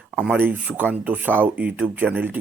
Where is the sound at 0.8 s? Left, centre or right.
Right.